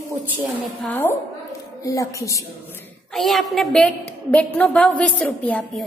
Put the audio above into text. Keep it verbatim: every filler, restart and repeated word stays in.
પૂછી અને ભાવ લખીશું. અહીંયા આપણે બેટ બેટનો ભાવ વીસ રૂપિયા આપ્યો.